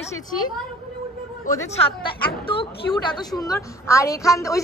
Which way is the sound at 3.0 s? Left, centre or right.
Centre.